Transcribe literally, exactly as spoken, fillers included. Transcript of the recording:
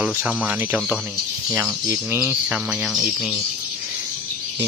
Sama. Ini contoh nih, yang ini sama yang ini.